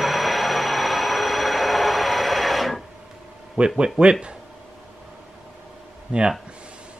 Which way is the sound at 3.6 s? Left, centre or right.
Right.